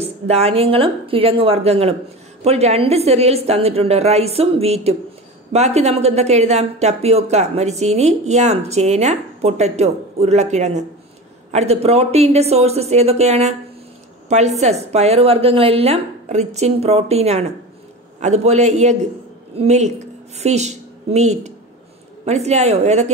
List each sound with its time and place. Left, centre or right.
0.0 s a woman's voice: right